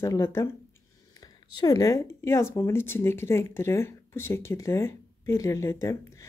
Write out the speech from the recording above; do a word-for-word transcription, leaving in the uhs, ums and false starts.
Hazırladım. Şöyle yazmamın içindeki renkleri bu şekilde belirledim.